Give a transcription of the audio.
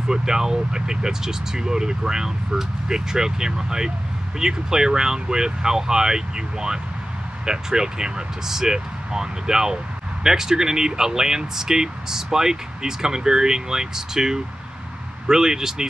Foot dowel. I think that's just too low to the ground for good trail camera height, but you can play around with how high you want that trail camera to sit on the dowel. Next, you're going to need a landscape spike. These come in varying lengths too. Really, it just needs